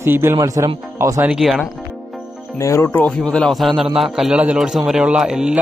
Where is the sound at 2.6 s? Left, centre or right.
Left.